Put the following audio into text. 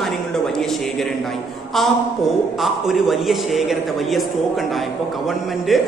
ധാന്യങ്ങളുടെ വലിയ ശേഖരം ഉണ്ടായി. അപ്പോ ആ ഒരു വലിയ ശേഖരത്തെ, വലിയ സ്റ്റോക്ക് ഉണ്ടായപ്പോൾ ഗവൺമെന്റ്